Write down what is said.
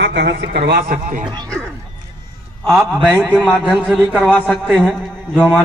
कहाँ से करवा सकते हैं। आप बैंक के माध्यम से भी करवा सकते हैं, जो हमारे।